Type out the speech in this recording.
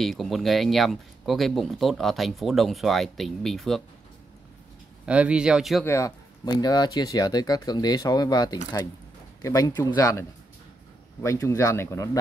Của một người anh em có cái bụng tốt ở thành phố Đồng Xoài, tỉnh Bình Phước. Video trước mình đã chia sẻ tới các thượng đế 63 tỉnh thành cái bánh trung gian này, bánh trung gian này của nó.